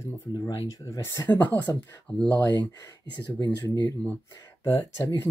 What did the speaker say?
Not from the range, but the rest of the miles. I'm lying. This is a Winsor & Newton one. But you can